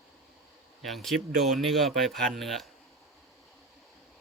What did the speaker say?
อย่างคลิปโดรนนี่ก็ไป1,000ละ